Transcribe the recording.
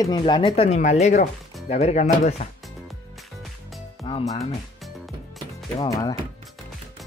Ni la neta ni me alegro de haber ganado esa. No mames. Qué mamada.